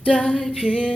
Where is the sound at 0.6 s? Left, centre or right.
Left.